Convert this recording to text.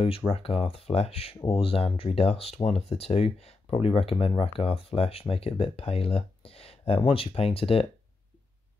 Rakarth Flesh or Zandri Dust, one of the two. Probably recommend Rakarth Flesh, make it a bit paler. Once you've painted it,